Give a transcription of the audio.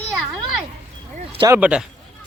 ચાલ બટા.